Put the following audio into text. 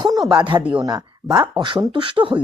বাধা দিও না বা অসন্তুষ্ট হইও।